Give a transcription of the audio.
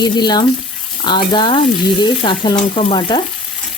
দিয়ে দিলাম আদা, জিরে, কাঁচা লঙ্কা বাটা।